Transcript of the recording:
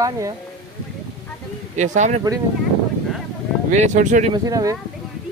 नहीं है ये सामने पड़ी नहीं वे छोटी छोटी मशीन है वे।